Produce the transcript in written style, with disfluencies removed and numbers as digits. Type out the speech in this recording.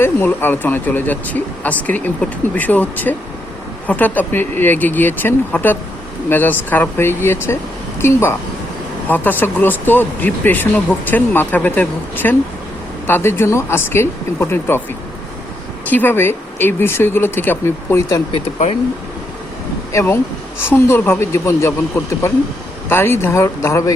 মূল আলোচনায় চলে যাচ্ছি। আজকের ইম্পর্টেন্ট বিষয় হচ্ছে, হঠাৎ আপনি রেগে গিয়েছেন, হঠাৎ মেজাজ খারাপ হয়ে গিয়েছে, কিংবা হতাশাগ্রস্ত, ডিপ্রেশনও ভুগছেন, মাথা ব্যথায় ভুগছেন, তাদের জন্য আজকের ইম্পর্টেন্ট টপিক, কিভাবে এই বিষয়গুলো থেকে আপনি পরিত্রাণ পেতে পারেন এবং সুন্দরভাবে জীবনযাপন করতে পারেন, তারই ধারাবাহিক।